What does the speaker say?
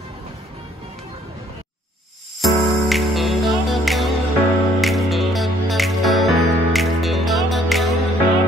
(no speech)